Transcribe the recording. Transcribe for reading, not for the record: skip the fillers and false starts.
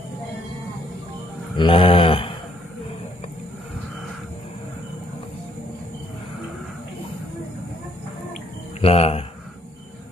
Nah. Nah.